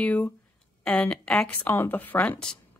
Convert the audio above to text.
W and X on the front.